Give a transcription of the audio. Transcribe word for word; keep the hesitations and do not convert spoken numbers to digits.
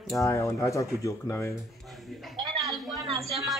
Haya, ndaacha kujoke na wewe. Tena alikuwa anasema.